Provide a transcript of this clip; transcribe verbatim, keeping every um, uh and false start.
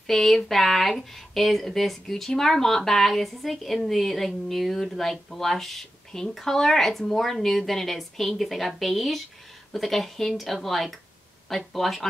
Fave bag is this Gucci Marmont bag. This is like in the like nude like blush pink color. It's more nude than it is pink. It's like a beige with like a hint of like like blush on.